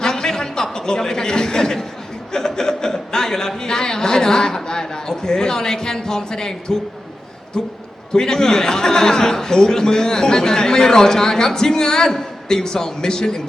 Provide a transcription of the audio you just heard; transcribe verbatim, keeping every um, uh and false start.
ยังไม่ทันตอบตกลงเลยพี่ ได้อยู่แล้วพี่ ได้ครับ ได้นะ ได้ครับได้ได้ โอเค พวกเรา LYKN พร้อมแสดงทุกทุก ทุก วินาทีอยู่แล้ว ทุกเมื่อถ้างั้นไม่รอช้าครับทีมงาน theme song Mission.